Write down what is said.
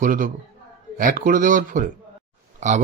করে দেবো। অ্যাড করে দেওয়ার পরে আবার।